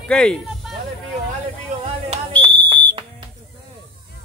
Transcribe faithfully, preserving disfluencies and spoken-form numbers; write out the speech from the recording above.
Ok. Dale, pío, dale, pío, dale, dale.